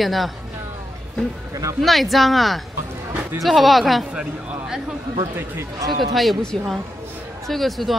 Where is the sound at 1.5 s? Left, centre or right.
Right.